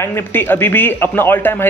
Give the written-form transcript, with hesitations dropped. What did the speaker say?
Bank Nifty अभी भी अपना all time high.